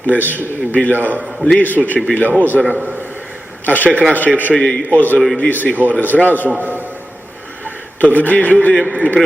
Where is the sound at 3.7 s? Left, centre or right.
Left.